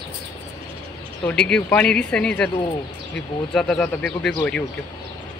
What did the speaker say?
तो डिग्गी को पानी रिसे नहीं जद वो भी बहुत ज़्यादा ज़्यादा बेगो बेगो हरी हो गयो।